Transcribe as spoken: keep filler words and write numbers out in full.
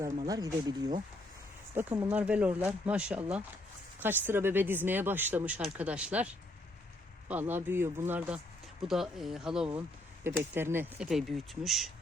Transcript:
Kızarmalar gidebiliyor. Bakın bunlar velorlar maşallah. Kaç sıra bebe dizmeye başlamış arkadaşlar. Vallahi büyüyor. Bunlar da, bu da e, Halov'un bebeklerini epey büyütmüş.